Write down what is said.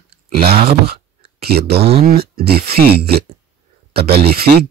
L'arbre qui donne des figues. طبعا les figues.